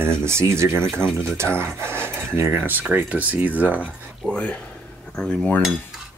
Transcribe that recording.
And then the seeds are going to come to the top, and you're going to scrape the seeds off. Boy, early morning.